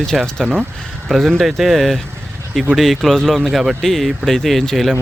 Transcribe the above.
చేస్తాను. ప్రజెంట్ అయితే ఈ గుడి క్లోజ్లో ఉంది కాబట్టి ఇప్పుడైతే ఏం చేయలేము.